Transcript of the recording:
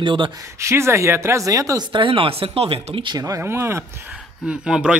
Pneu da XRE 300, 300 não, é 190, tô mentindo, ó, é uma Bros.